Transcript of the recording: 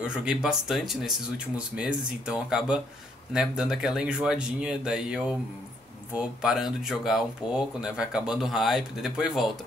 Eu joguei bastante nesses últimos meses, então acaba, né, dando aquela enjoadinha, daí eu vou parando de jogar um pouco, né, vai acabando o hype, daí depois volta.